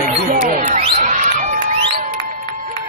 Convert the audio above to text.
Give it up.